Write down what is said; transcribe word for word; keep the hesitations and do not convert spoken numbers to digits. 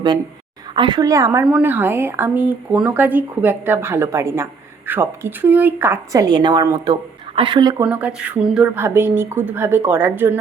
আসলে আমার মনে হয় আমি কোনো কাজই খুব একটা ভালো পারি না, সব কিছুই ওই কাজ চালিয়ে নেওয়ার মতো। আসলে কোনো কাজ সুন্দরভাবে নিখুঁতভাবে করার জন্য।